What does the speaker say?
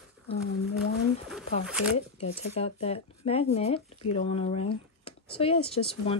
One pocket. Gotta take out that magnet if you don't want a ring. So yeah, it's just one.